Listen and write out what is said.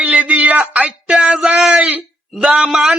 দিয়া আইট্টা যাই, দামান।